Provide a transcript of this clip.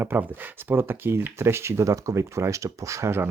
Naprawdę sporo takiej treści dodatkowej, która jeszcze poszerza.